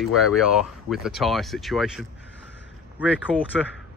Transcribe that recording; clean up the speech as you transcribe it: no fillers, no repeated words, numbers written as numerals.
Where we are with the tyre situation. Rear quarter,